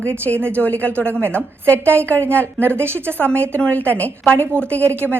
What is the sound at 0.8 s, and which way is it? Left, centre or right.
Speech, left.